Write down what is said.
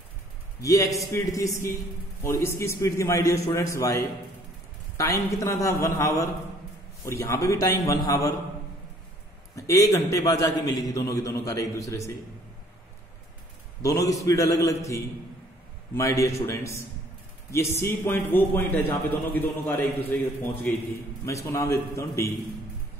ये x speed थी इसकी और इसकी स्पीड थी my dear students Y. Time कितना था? 1 आवर, और यहां पे भी टाइम 1 our. एक घंटे बाद जाके मिली थी दोनों की दोनों कार एक दूसरे से, दोनों की स्पीड अलग अलग थी my dear students. ये सी पॉइंट वो पॉइंट है जहां पे दोनों की दोनों कार एक दूसरे के पहुंच गई थी। मैं इसको नाम दे देता हूं डी।